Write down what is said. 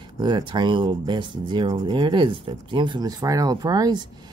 Look at that tiny little bastard zero. There it is, the infamous $5 prize.